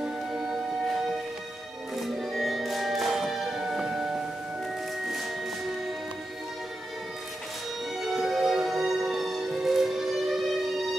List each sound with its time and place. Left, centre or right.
0.0 s music: centre
2.0 s music: centre
8.0 s music: centre